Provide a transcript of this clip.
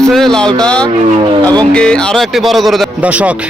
লালটা এবং কি আরো একটি বড় গরু। দর্শক।